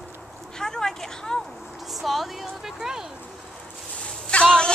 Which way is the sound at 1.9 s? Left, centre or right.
Centre.